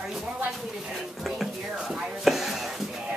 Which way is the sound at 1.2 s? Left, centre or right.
Centre.